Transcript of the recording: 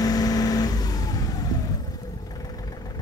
(no speech)